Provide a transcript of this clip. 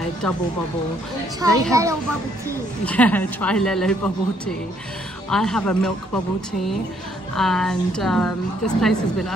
Double bubble. Try Lelo bubble tea. Yeah, Trilelo bubble tea. I have a milk bubble tea, and this place has been